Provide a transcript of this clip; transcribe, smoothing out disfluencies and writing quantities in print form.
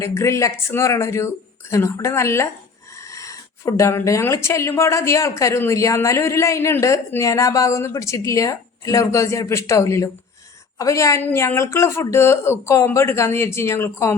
ഗ്രില്ലക്സ് എന്ന് പറയുന്ന ഒരു ഇതാണ്. അവിടെ നല്ല ഫുഡാണ് കേട്ടോ. ഞങ്ങൾ ചെല്ലുമ്പോൾ അവിടെ അധികം ആൾക്കാരൊന്നുമില്ല, എന്നാലും ഒരു ലൈനുണ്ട്. ഞാൻ ആ ഭാഗമൊന്നും പിടിച്ചിട്ടില്ല, എല്ലാവർക്കും അത് ചിലപ്പോൾ ഇഷ്ടമാവില്ലല്ലോ. അപ്പോൾ ഞങ്ങൾക്കുള്ള ഫുഡ് കോംബോ എടുക്കാമെന്ന് വിചാരിച്ച് ഞങ്ങൾ കോംബോ.